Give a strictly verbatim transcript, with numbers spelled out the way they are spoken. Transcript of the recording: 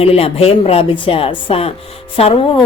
അഭയം പ്രാപിച്ച സ സർവ.